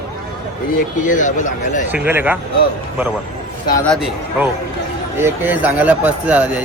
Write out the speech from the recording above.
हे 41,000 रुपये सांगायला आहे. सिंगल आहे का? हो. बरोबर. साधा ते. हो. एक सांगायला 35,000.